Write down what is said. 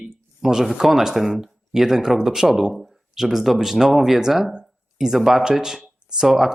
Może wykonać ten jeden krok do przodu, żeby zdobyć nową wiedzę i zobaczyć, co